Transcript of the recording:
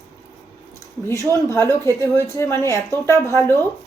ভীষণ ভালো খেতে হয়েছে, মানে এতটা ভালো।